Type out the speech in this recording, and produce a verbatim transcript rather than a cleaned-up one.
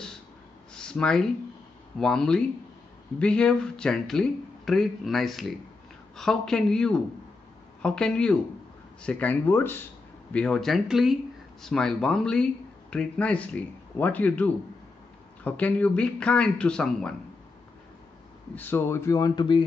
Smile warmly, behave gently, treat nicely. How can you? How can you say kind words, behave gently, smile warmly, treat nicely? What you do? How can you be kind to someone? So if you want to be